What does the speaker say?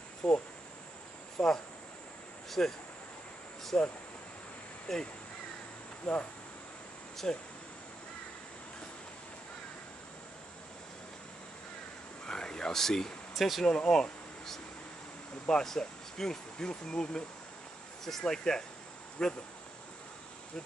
4, 5, 6, 7, 8, 9, 10. All right, y'all see? Tension on the arm, on the bicep. It's beautiful, beautiful movement. Just like that. Rhythm.